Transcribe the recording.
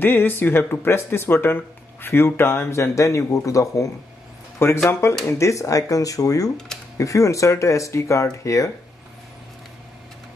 This you have to press this button few times and then you go to the home. For example, in this I can show you, if you insert a SD card here.